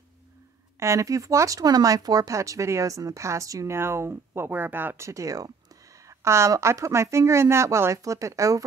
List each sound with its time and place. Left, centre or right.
0.7 s speech: right
3.7 s speech: right
5.0 s speech: right